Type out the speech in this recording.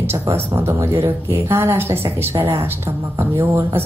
Én csak azt mondom, hogy örökké hálás leszek, és vele ástam magam jól. Az